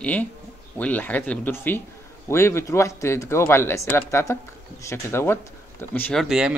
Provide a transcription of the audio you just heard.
إيه والحاجات اللي بتدور فيه، وبتروح تجاوب على الأسئلة بتاعتك بالشكل دوت. مش هيرضى يعمل.